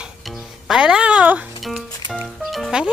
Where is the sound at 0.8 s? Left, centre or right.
Centre.